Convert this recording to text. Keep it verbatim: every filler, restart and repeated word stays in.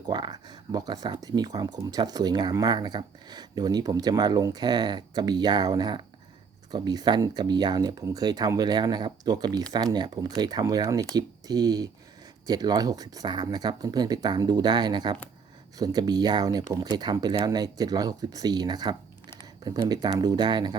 กว่าบล็อกกระสาบที่มีความคมชัดสวยงามมากนะครับ เดี๋ยววันนี้ผมจะมาลงแค่กระบี่ยาวนะฮะ กระบี่สั้นกระบี่ยาวเนี่ยผมเคยทำไว้แล้วนะครับ ตัวกระบี่สั้นเนี่ยผมเคยทำไว้แล้วในคลิปที่ เจ็ดร้อยหกสิบสาม นะครับ เพื่อนๆไปตามดูได้นะครับ ส่วนกระบี่ยาวเนี่ยผมเคยทำไปแล้วใน เจ็ดร้อยหกสิบสี่ นะครับ เพื่อนๆไปตามดูได้นะครับ